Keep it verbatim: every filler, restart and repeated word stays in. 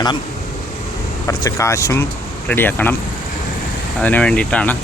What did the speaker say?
കുറച്ച് കാശും റെഡിയാക്കണം, അതിന് വേണ്ടിയിട്ടാണ്.